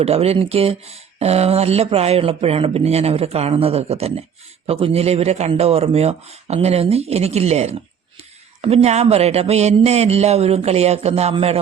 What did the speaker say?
അവരെനിക്ക് നല്ല പ്രായമുള്ളപ്പോഴാണ് പിന്നെ ഞാൻ അവരെ കാണുന്നതൊക്കെ തന്നെ. അപ്പോൾ കുഞ്ഞിലെ ഇവരെ കണ്ട ഓർമ്മയോ അങ്ങനെയൊന്നും എനിക്കില്ലായിരുന്നു. അപ്പം ഞാൻ പറയട്ടെ, അപ്പം എന്നെ എല്ലാവരും കളിയാക്കുന്ന അമ്മയുടെ.